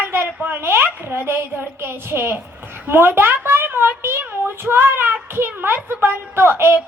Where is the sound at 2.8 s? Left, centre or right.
Right.